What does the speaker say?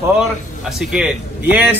Favor. Así que 10.